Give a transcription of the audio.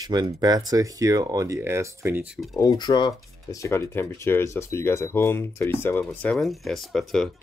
Better here on the S22 Ultra. Let's check out the temperatures just for you guys at home. 37.7 has better.